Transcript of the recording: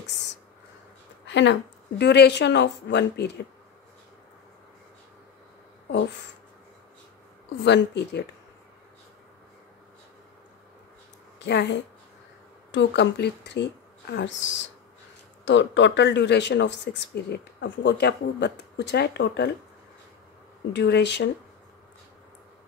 है ना। Duration of one period, of one period क्या है? 2 complete 3 hours. तो total duration of 6 period, हमको क्या पूछ रहा है? Total duration.